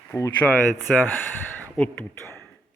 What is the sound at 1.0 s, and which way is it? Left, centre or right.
Speech, left.